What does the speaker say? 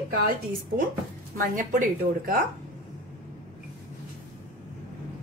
1/4 teaspoon മഞ്ഞപ്പൊടി ഇട്ട് കൊടുക്കുക.